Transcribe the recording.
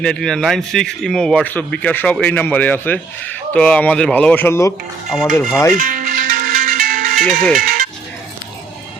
96, imo, WhatsApp, বিকাশ সব এই নাম্বারে আছে। তো আমাদের ভালোবাসার লোক, আমাদের ভাই, ঠিক আছে।